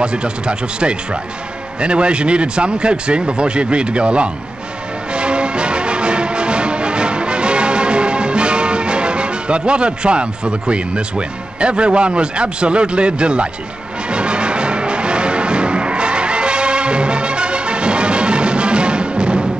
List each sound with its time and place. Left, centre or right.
0.0 s speech: right
5.1 s music: right